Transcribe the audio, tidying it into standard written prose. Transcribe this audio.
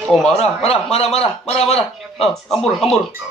Oh, marah, marah, marah, marah, marah, marah. Ah, hambur, hambur.